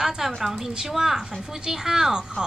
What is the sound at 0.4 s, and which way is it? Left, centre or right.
A woman's voice, centre.